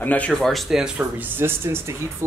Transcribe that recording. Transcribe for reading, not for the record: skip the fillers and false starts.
I'm not sure if R stands for resistance to heat flow.